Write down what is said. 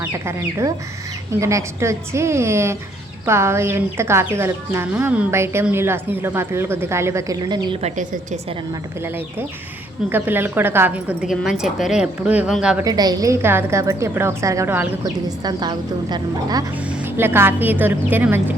Current. ఇంకా next వచ్చి ఇంత కాఫీ కలుపుతున్నాను. బయట ఏమో నీళ్ళు వస్తుంది. ఇందులో మా పిల్లలు కొద్దిగా ఖాళీ బకెట్లు ఉంటే నీళ్ళు పట్టేసి వచ్చేసారనమాట పిల్లలైతే. ఇంకా పిల్లలు కూడా కాఫీ కొద్దిగా ఇమ్మని చెప్పారు. ఎప్పుడు ఇవ్వం కాబట్టి, డైలీ కాదు కాబట్టి ఎప్పుడో ఒకసారి కాబట్టి వాళ్ళకి కొద్దిగా ఇస్తాను, తాగుతూ ఉంటారనమాట. ఇలా కాఫీ దొరికితేనే మంచి.